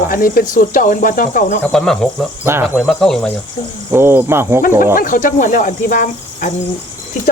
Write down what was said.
อันนี้เป็นสูตรเจ้าอันบ่เนาะเก่าเนาะ ถ้าก่อนมาหกเนาะมาหกมาเก้าอย่างไรอยู่ โอ้ มาหก มัน ก็ออก มันเขาจักงวดแล้วอันที่ว่าอันที่เจ้า